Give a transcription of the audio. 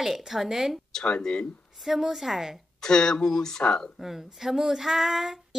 저는 저는 20살. 20살. 20살입니다.